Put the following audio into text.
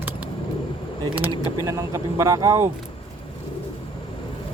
Tayo kami nagkape na ng kaping barakaw.